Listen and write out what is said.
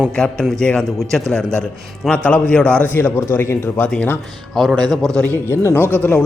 Captain Vijayakanth உச்சத்தில் இருந்தார். ஆனால் தளபதியோட அரசியலை பொறுத்த வரைக்கும் என்று பார்த்தீங்கன்னா அவரோட இதை பொறுத்த வரைக்கும் என்ன நோக்கத்தில்.